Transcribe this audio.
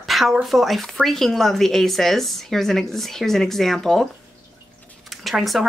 Powerful. I freaking love the Aces. Here's an example. I'm trying so hard.